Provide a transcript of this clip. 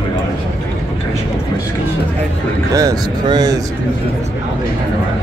That's crazy.